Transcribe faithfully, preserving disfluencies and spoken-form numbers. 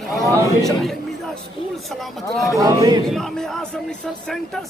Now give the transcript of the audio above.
रहे, शाह मीरा स्कूल सलामत रहे, इमाम आज़म रिसर्च सेंटर।